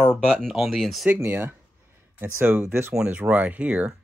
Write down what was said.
Button on the Insignia. And so this one is right here.